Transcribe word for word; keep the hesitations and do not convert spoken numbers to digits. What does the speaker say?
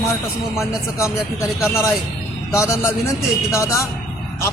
महाराष्ट्रासमोर मांडण्याचं काम या ठिकाणी करणार आहे. दादांना विनंती आहे की दादा.